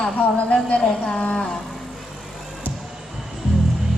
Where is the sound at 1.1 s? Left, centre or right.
Left.